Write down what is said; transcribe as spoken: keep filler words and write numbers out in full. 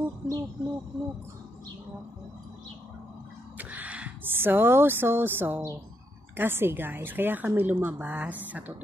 Look, look, look, look. So, so, so. Kasi guys, kaya kami lumabas sa totoo.